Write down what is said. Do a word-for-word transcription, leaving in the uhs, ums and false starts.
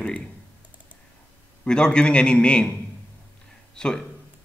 Without giving any name. So.